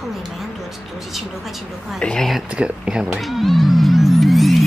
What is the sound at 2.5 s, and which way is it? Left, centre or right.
Speech, centre.